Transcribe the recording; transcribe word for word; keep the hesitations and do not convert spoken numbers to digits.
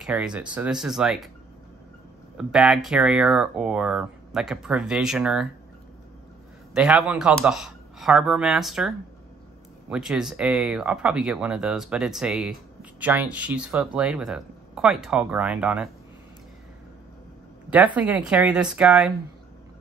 Carries it. So this is like a bag carrier or like a provisioner. They have one called the Harbor Master, which is a, I'll probably get one of those, but it's a giant sheep's foot blade with a quite tall grind on it. Definitely gonna carry this guy.